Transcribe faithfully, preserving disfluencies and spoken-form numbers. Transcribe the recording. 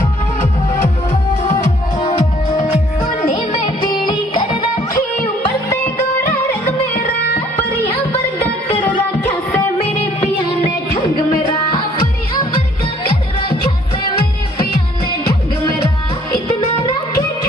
सोने में पीली कर राखी, ऊपर ते गोरा रंग मेरा, परियां वर्गा कर राख्या से मेरे पिया ने ढंग मेरा, परियां वर्गा कर राख्या से मेरे पिया ने ढंग मेरा, इतना राखे।